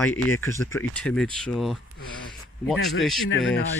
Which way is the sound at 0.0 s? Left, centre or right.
Centre.